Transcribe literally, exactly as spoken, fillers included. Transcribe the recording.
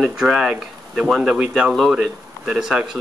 Drag the one that we downloaded that is actually.